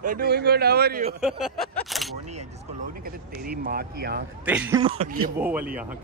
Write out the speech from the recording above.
Doing good, how are you? वो नहीं है जिसको लोग नहीं कहते तेरी माँ की आंख, तेरी माँ की, ये वो वाली आंख।